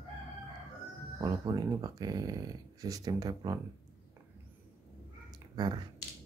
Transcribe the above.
Walaupun ini pakai sistem teflon per.